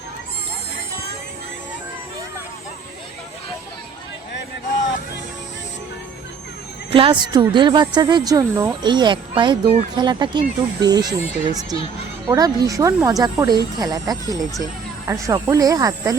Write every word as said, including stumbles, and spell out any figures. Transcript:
Class টুদের বাচ্চাদের জন্য এই এক পায়ে দৌড় খেলাটা কিন্তু বেশ ইন্টারেস্টিং। ওরা ভীষণ মজা করে এই খেলাটা খেলেছে আর সকলে হাততালি।